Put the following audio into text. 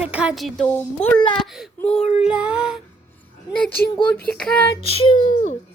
가지도 몰라 몰라. 내 친구 피카츄.